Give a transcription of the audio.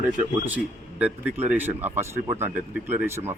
అయితే వచ్చి death declaration, ఆ ఫస్ట్ రిపోర్ట్ నా డెత్ డిక్లరేషన్ మా.